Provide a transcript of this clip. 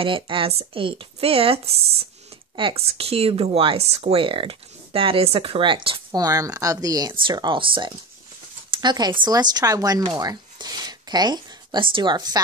It as 8/5 x cubed y squared. That is a correct form of the answer also. Okay, so let's try one more. Okay, let's do our